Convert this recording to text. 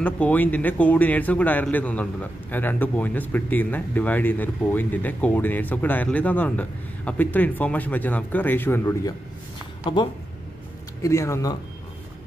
പോയിന്റിന്റെ കോർഡിനേറ്റ്സ് ഒക്കെ ഡയറക്റ്റ്ലി തന്നിട്ടുണ്ട്. രണ്ട് പോയിന്റ് സ്പ്ലിറ്റ് ചെയ്യുന്ന, ഡിവൈഡ് ചെയ്യുന്ന ഒരു പോയിന്റിന്റെ കോർഡിനേറ്റ്സ് ഒക്കെ ഡയറക്റ്റ്ലി തന്നിട്ടുണ്ട്. അപ്പോൾ ഇത്ര ഇൻഫോർമേഷൻ വെച്ച് നമുക്ക് റേഷ്യോ കണ്ടുപിടിക്കാം. അപ്പം ഇത് ഞാനൊന്ന്